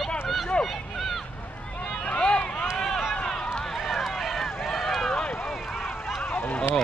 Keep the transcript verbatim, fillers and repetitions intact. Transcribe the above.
Come on, let's go. Oh.